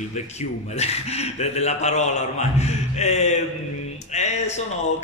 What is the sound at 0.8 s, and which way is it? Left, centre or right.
A man's voice, centre.